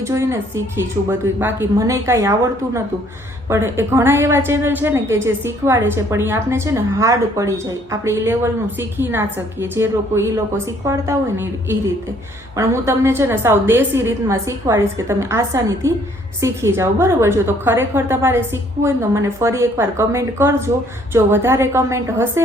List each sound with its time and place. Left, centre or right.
0.0 s a woman's voice: centre